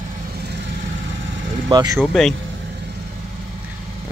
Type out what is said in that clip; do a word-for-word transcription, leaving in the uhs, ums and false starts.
Ele baixou bem.